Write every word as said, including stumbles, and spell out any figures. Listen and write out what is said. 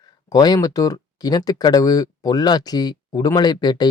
Coimbatore, Kinathukadavu, Pollachi, Udumalaipettai.